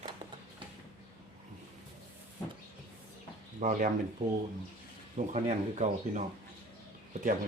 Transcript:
บ่าวแหลมเป็นผู้ ลงคะแนนคือเก่าพี่น้อง ไปเตรียมให้